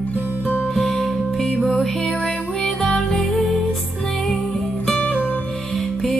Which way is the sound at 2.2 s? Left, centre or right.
Centre.